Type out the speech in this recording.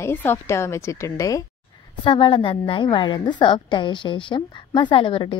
Soft ആവാൻ വെച്ചിട്ടുണ്ട്. സവാള നന്നായി വഴന്ന് സോഫ്റ്റായ ശേഷം മസാല പുരട്ടി.